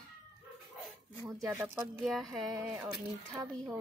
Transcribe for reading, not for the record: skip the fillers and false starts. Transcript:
बहुत ज़्यादा पक गया है और मीठा भी हो।